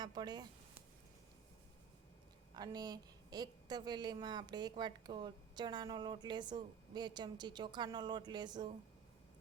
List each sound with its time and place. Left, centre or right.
0.0 s a woman's voice: centre
2.6 s a woman's voice: centre